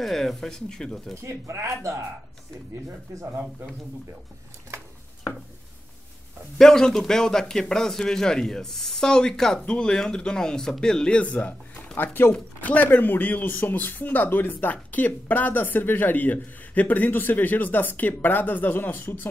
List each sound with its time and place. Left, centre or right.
0.0 s speech: centre
1.1 s speech: right
6.6 s a man's voice: centre; by 19.2 s left